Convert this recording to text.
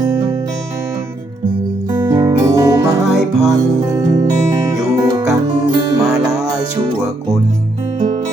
หมู่ไม้พัน อยู่กันมาหลายชั่วคน